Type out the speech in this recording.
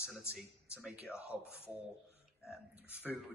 Facility to make it a hub for food.